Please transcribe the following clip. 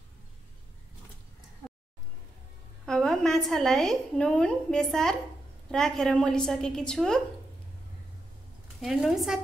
अब माछालाई नुन बेसार राखेर मोलिसकेकी छु। हेर्नु।